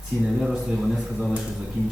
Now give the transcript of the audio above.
Ціни виросли, вони сказали, що закінчать.